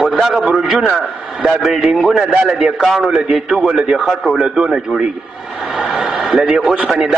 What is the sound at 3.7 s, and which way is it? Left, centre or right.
Speech, right.